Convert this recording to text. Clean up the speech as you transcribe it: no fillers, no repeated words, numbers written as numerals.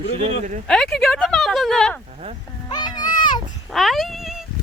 Öykü, gördün mü ablanı? Evet. Ay.